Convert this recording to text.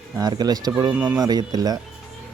ആർക്കെല്ലാം ഇഷ്ടപ്പെടുമെന്നൊന്നും അറിയത്തില്ല.